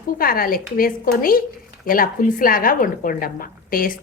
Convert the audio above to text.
ఉప్పు కారాలు ఎక్కువ వేసుకొని ఇలా పులుసులాగా వండుకోండి అమ్మ, టేస్ట్.